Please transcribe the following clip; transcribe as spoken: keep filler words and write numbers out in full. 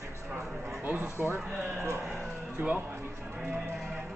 What was the score? two oh?